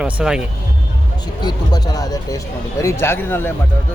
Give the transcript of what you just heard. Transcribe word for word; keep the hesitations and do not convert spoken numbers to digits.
ಹೊಸದಾಗಿ. ಚಿಕ್ಕಿ ತುಂಬ ಚೆನ್ನಾಗಿದೆ, ಟೇಸ್ಟ್ ನೋಡಿ. ಬರೀ ಜಾಗ್ರಿನಲ್ಲೇ ಮಾಡಿರೋದು.